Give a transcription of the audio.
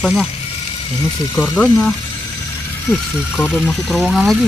Banyak. Ini si Gordonnya. Ih, si Gordon masuk terowongan lagi.